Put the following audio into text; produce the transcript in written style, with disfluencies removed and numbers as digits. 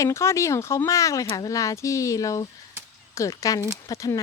ห็นข้อดีของเขามากเลยค่ะ เวลาที่เรา เกิดการพัฒนา